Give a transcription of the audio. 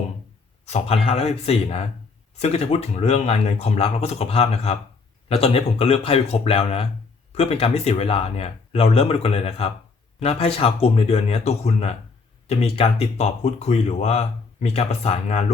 2564 นะ ซึ่งก็จะพูดถึงเรื่องงานเงินความรักแล้วก็สุขภาพนะครับ แล้วตอนนี้ผมก็เลือกไพ่ไปครบแล้วนะ เพื่อเป็นการไม่เสียเวลาเนี่ยเราเริ่มมาดูกันเลยนะครับ หน้าไพ่ชาวกุมในเดือนนี้ตัวคุณน่ะจะมีการติดต่อพูดคุยหรือว่ามีการประสานงาน